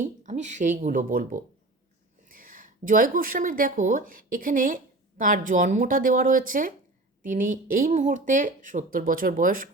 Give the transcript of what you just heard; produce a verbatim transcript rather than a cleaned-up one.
আমি সেইগুলো বলবো। জয় গোস্বামীর দেখো, এখানে তার জন্মটা দেওয়া রয়েছে। তিনি এই মুহূর্তে সত্তর বছর বয়স।